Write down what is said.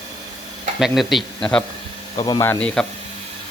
Magnetic นะครับ ก็ประมาณนี้ครับ